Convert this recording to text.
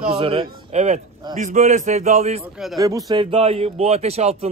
Üzere. Evet. Biz böyle sevdalıyız ve bu sevdayı bu ateş altında.